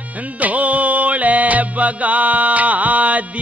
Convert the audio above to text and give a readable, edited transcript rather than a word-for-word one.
धोले बगा।